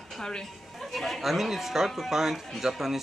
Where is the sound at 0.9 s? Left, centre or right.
Centre.